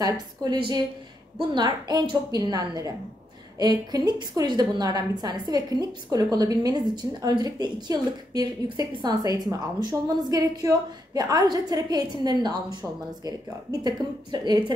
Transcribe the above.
Psikoloji, bunlar en çok bilinenleri. Klinik psikoloji de bunlardan bir tanesi ve klinik psikolog olabilmeniz için öncelikle 2 yıllık bir yüksek lisans eğitimi almış olmanız gerekiyor ve ayrıca terapi eğitimlerini de almış olmanız gerekiyor. Bir takım